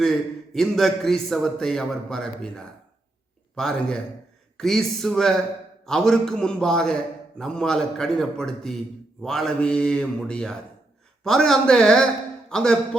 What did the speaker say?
இந்த கிறிஸ்தவத்தை அவர் பரப்பினார். பாருங்க, கிறிஸ்துவ அவருக்கு முன்பாக நம்மால கடினப்படுத்தி வாழவே முடியாது. பாருங்க, அந்த அந்த